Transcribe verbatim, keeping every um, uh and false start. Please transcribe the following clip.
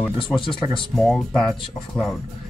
This was just like a small patch of cloud.